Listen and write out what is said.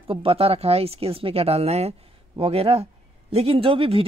आपको बता रखा है स्केल्स में क्या डालना है वगैरह, लेकिन जो भी।